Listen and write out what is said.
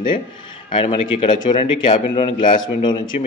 And మనకి ఇక్కడ చూడండి, క్యాబిన్లోని గ్లాస్ విండో నుంచి.